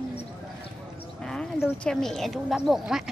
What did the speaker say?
Đó, lu cho mẹ, lu đói bụng á.